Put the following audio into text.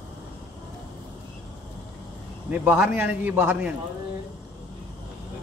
नहीं, बाहर नहीं आनी चाहिए, बाहर नहीं आनी।